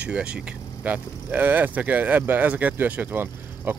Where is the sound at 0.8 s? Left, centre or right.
Right.